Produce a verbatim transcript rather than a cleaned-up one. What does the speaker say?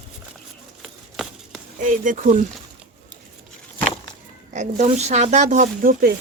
এই দেখুন, একদম সাদা ধপধপে।